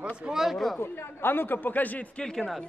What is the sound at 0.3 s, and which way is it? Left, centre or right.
Speech, centre.